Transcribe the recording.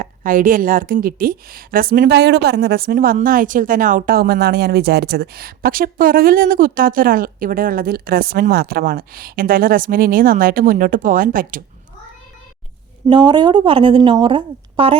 Idea എല്ലാവർക്കും കിട്ടി. റസ്മിൻ ബായോട് പറഞ്ഞു, റസ്മിൻ വന്ന ആഴ്ചയിൽ തന്നെ ഔട്ടാവുമെന്നാണ് ഞാൻ വിചാരിച്ചത്. പക്ഷെ പുറകിൽ നിന്ന് കുത്താത്ത ഒരാൾ ഇവിടെ ഉള്ളതിൽ റസ്മിൻ മാത്രമാണ്. എന്തായാലും റസ്മിൻ ഇനിയും നന്നായിട്ട് മുന്നോട്ട് പോകാൻ പറ്റും. നോറയോട് പറഞ്ഞത് നോറ പറയാൻ.